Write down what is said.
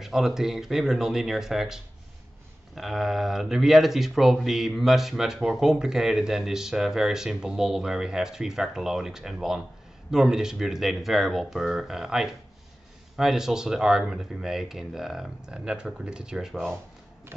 Other things, maybe there are nonlinear effects. The reality is probably much, much more complicated than this very simple model where we have three factor loadings and one normally distributed latent variable per item. Right, it's also the argument that we make in the network literature as well.